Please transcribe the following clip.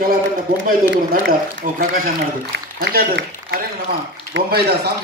ಕಲಾತಂಡ ಬೊಂಬೈ ತೋತು ತಂಡ ಪ್ರಕಾಶ್ ಅನ್ನೋದು ಅಂಚಾದ ಅರೆ ನಮ್ಮ ಬೊಂಬೈದ.